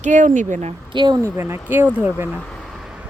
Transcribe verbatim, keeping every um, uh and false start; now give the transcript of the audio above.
কেউ নিবে না, কেউ নিবে না, কেউ ধরবে না।